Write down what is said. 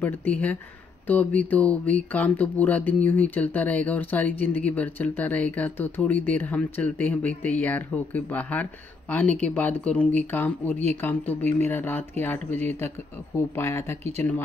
पड़ती है। तो अभी तो भी काम तो पूरा दिन यूं ही चलता रहेगा और सारी ज़िंदगी भर चलता रहेगा। तो थोड़ी देर हम चलते हैं भाई तैयार होके बाहर, आने के बाद करूँगी काम। और ये काम तो भाई मेरा रात के 8 बजे तक हो पाया था किचन।